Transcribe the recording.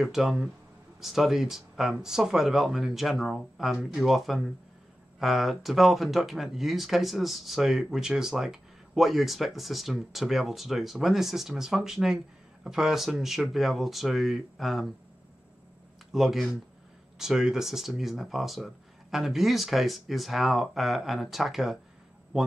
Have studied software development in general, you often develop and document use cases, so which is like what you expect the system to be able to do. So when this system is functioning, a person should be able to log in to the system using their password. An abuse case is how an attacker wants